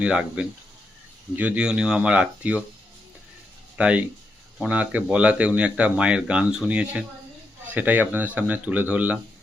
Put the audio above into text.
রাখবেন। যদিও উনি আমার আত্মীয়, তাই ওনাকে বলাতে উনি একটা মায়ের গান শুনিয়েছেন, সেটাই আপনাদের সামনে তুলে ধরলাম।